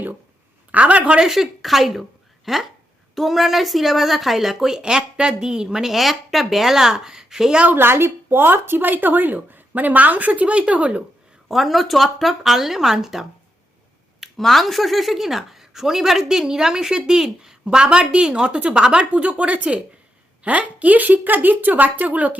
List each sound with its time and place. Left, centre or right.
0.7 s a woman's voice: right
1.3 s a woman's voice: centre
4.8 s speech: centre
7.8 s speech: right
11.4 s speech: centre
14.2 s speech: centre; by 22.4 s right